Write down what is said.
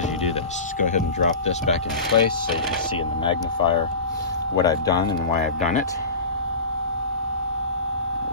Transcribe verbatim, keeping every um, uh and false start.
You do this. Just go ahead and drop this back into place so you can see in the magnifier what I've done and why I've done it.